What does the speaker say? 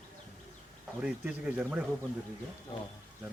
ಅವರು ಇತ್ತೀಚೆಗೆ ಜರ್ಮನಿಗೆ ಹೋಗಿ ಬಂದಿದ್ರು ಈಗ.